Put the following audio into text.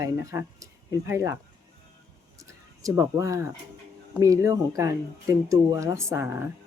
นะคะ เป็นไพ่หลัก จะบอกว่า มีเรื่องของการเตรียมตัวรักษา